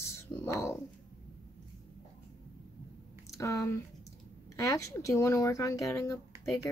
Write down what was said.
Small. I actually do want to work on getting a bigger.